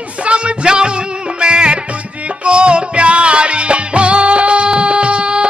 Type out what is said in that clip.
समझाऊं मैं तुझको प्यारी। हो।